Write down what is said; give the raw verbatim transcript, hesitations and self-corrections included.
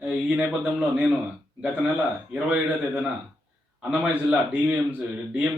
ఈ నేపథ్యంలో నేను గత నెల ఇరవై ఏడవ తేదీన అన్నమయ్య జిల్లా డివిఎం డిఎం.